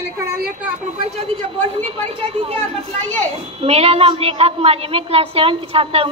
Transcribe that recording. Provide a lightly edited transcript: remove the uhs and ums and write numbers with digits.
खड़ा हुई तो अपना परिचय दीजिए, बोल्डली परिचय दीजिए और बतलाइए। मेरा नाम रेखा कुमारी है, मैं क्लास 7 की छात्रा हूँ।